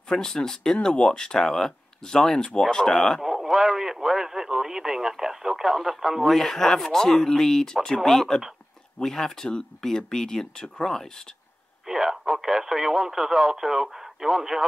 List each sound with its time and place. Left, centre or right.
0.1 s speech: centre
3.2 s speech: centre
6.2 s speech: centre
11.8 s speech: centre